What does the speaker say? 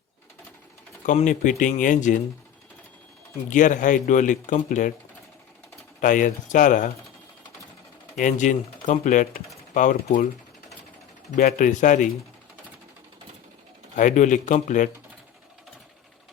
Company fitting engine, gear hydraulic complete, tyre Sara, engine complete, powerful, battery સારી, hydraulic complete.